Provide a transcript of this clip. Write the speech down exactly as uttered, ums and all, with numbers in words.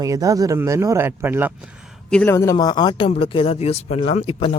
ஏதாவது ஒரு மெனோர் ஆட் பண்ணலாம். இதில் வந்து நம்ம ஆட்டாம்புழுக்கு ஏதாவது யூஸ் பண்ணலாம். இப்போ.